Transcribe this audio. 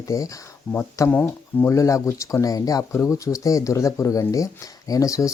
అయితే మొత్తము ముళ్ళులా గుచ్చుకున్నాయండి. ఆ పురుగు చూస్తే దురద పురుగు అండి. నేను.